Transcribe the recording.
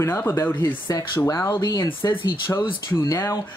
Up about his sexuality and says he chose to now